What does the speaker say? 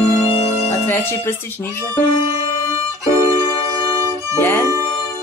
Pa treći prstić niže. 1.